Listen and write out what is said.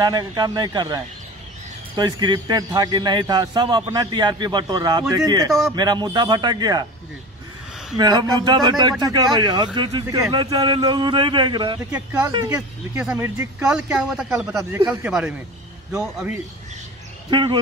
का काम नहीं कर रहे हैं। तो स्क्रिप्टेड था कि नहीं था, सब अपना टीआरपी बटोर रहा। आप देखिए तो मेरा मुद्दा भटक गया, मेरा मुद्दा भटक चुका भैया। आप जो चीज करना चाह रहे लोग वो नहीं देख रहा। देखिए कल, देखिए समीर जी, कल क्या हुआ था कल बता दीजिए, कल के बारे में जो अभी फिर।